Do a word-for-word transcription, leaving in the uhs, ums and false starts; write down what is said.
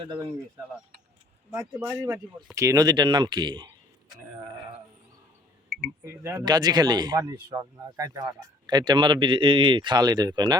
কি নদীটার নাম কি? গাজীখালি। কাইটামারা খাল এটা কয় না?